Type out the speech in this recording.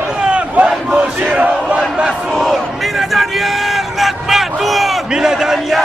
والمشير هو المسؤول. مينا دانيال مات مقتول. مينا دانيال.